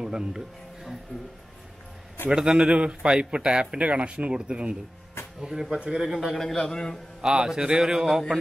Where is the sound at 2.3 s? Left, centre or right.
Centre.